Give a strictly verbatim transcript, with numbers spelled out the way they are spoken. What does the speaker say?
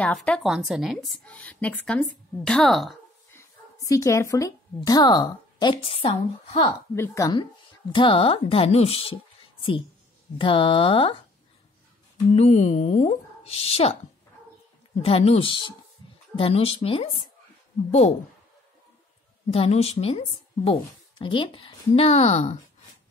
After consonants. Next comes dha. See carefully. Dha. H sound H will come. Dha, Dhanush. See. Dha, Nu, Sh. Dhanush. Dhanush means bow. Dhanush means bow. Again, Na.